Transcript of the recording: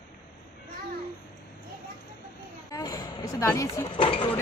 এসে দাঁড়িয়েছি রোডে।